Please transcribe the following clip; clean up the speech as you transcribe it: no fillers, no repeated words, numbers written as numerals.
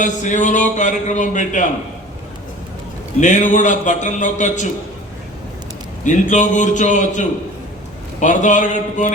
సేవలో కార్యక్రమం పెట్టాను. నేను కూడా బటన్ నొక్కచ్చు, ఇంట్లో కూర్చోవచ్చు, పరదాలు కట్టుకొని.